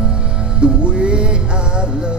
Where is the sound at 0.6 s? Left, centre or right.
Right.